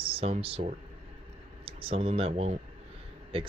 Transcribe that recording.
Some sort. Some of them that won't.